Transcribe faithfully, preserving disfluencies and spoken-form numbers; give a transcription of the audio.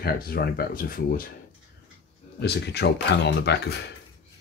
Characters running backwards and forwards. There's a control panel on the back of.